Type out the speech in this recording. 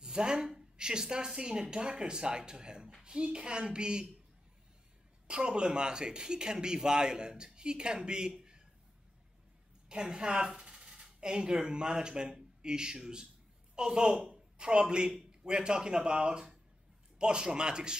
Then she starts seeing a darker side to him. He can be problematic, he can be violent, he can have anger management issues. Although probably we're talking about post-traumatic